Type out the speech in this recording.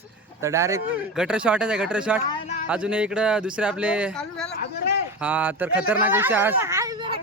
तर direct gutter शॉटच आहे, gutter shot. अजून इकडं दुसरे आपले. हा, तर खतरनाक विषय आज.